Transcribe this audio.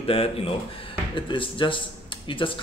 That, you know, it is just, you just